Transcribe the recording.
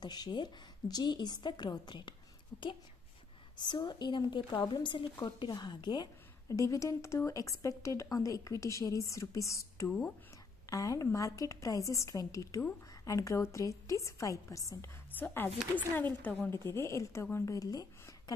The share, G is the growth rate. Okay, so ಈ ನಮಗೆ ಪ್ರಾಬ್ಲಮ್ಸಲ್ಲಿ ಕೊಟ್ಟಿರೋ ಹಾಗೆ ಡಿವಿಡೆಂಟ್ದು expected on the equity share is ₹2 and market price is 22 and growth rate is 5%. So as it is ನಾವಿಲ್ಲಿ ತೊಗೊಂಡಿದ್ದೀವಿ. ಇಲ್ಲಿ ತೊಗೊಂಡು ಇಲ್ಲಿ.